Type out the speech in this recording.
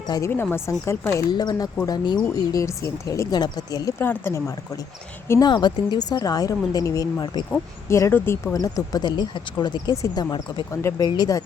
ಇದ್ದೀವಿ. ನಮ್ಮ ಸಂಕಲ್ಪ ಎಲ್ಲವನ್ನ ಕೂಡ ನೀವು ಈಡೇರಿಸಿ ಅಂತ ಹೇಳಿ ಗಣಪತಿಯಲ್ಲಿ ಪ್ರಾರ್ಥನೆ ಮಾಡ್ಕೊಳ್ಳಿ. ಇನ್ನು ಅವತ್ತಿನ ದಿವಸ ರಾಯರ ಮುಂದೆ ನೀವೇನು ಮಾಡಬೇಕು, ಎರಡು ದೀಪವನ್ನು ತುಪ್ಪದಲ್ಲಿ ಹಚ್ಕೊಳ್ಳೋದಕ್ಕೆ ಸಿದ್ಧ ಮಾಡ್ಕೋಬೇಕು. ಅಂದರೆ ಬೆಳ್ಳಿದ.